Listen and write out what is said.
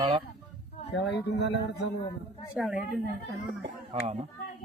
शाळा? शाळा इथून झाल्यावर चालू होणार. शाळा इथून चालू होणार. हा ना.